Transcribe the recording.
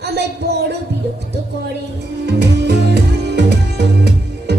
আমায় বড় বিরক্ত করে।